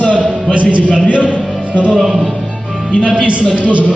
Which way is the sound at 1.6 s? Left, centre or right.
Right.